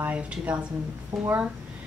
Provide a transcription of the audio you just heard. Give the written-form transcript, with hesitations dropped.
Of 2004.